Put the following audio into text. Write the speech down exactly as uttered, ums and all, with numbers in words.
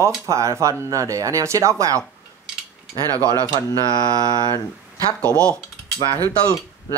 Phải phần để anh em siết ốc vào, hay là gọi là phần uh, thắt cổ bô. Và thứ tư.